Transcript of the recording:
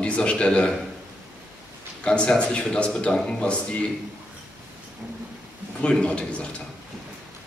Dieser Stelle ganz herzlich für das bedanken, was die Grünen heute gesagt haben.